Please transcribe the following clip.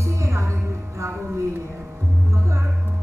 ये रागों में है, मगर।